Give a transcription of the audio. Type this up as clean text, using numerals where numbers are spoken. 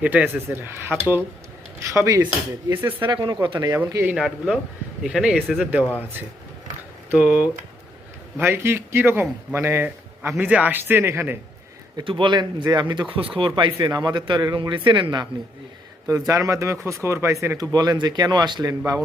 এটা এসএসের হাতল, সবই এসএসের। এসএস ছাড়া কোনো কথা নেই, এমনকি এই নাটগুলো এখানে এসএসের দেওয়া আছে। তো ভাই কীরকম, মানে আপনি যে আসছেন এখানে একটু বলেন যে আপনি তো খোঁজ খবর পাইছেন, আমাদের তো আর এরকম করে চেনেন না আপনি, তো যার মাধ্যমে খোঁজ খবর পাইছেন একটু বলেন যে কেন আসলেন বা।